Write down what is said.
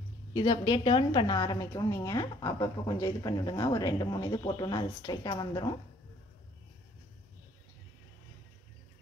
இது அப்படியே டேர்ன் பண்ண ஆரம்பிக்கும். நீங்கள் அப்பப்போ கொஞ்சம் இது பண்ணிவிடுங்க. ஒரு 2-3 இது போட்டோன்னா அது ஸ்ட்ரைட்டாக வந்துடும்.